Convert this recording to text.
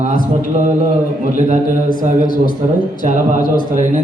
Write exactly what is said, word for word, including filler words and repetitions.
హాస్పిటల్లో మురళీధర్ సార్ గారు చూస్తారు, చాలా బాగా చూస్తారు. అయినా.